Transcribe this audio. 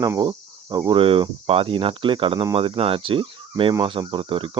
நம்ம ஒரு பாதி நாட்களே கடந்த மாதிரி தான் ஆச்சு மே மாதம் பொறுத்த வரைக்கும்.